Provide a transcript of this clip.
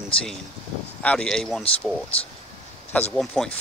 Audi A1 Sport. It has a 1.4